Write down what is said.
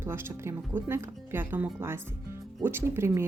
Площа прямокутника у п'ятому класі. Учні приміряють.